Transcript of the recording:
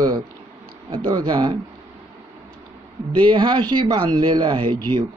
आता बघा, देहाशी बांधलेला आहे जीव.